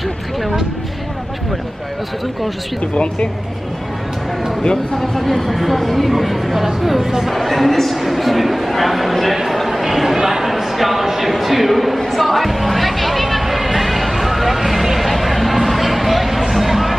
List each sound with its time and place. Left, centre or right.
2.9 s speech: left
4.9 s speech: centre
7.0 s speech: centre
7.2 s speech: centre
12.1 s a sound: centre